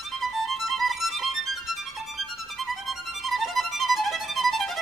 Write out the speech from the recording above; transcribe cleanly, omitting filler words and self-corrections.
(no speech)